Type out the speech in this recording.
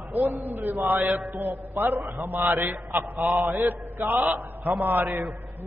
उन रिवायतों पर हमारे अकायद का, हमारे।